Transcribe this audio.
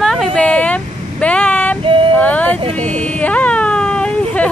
Mami Bem. Bem. Audrey. Hi.